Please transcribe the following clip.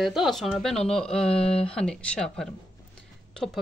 Daha sonra ben onu hani şey yaparım. Topa.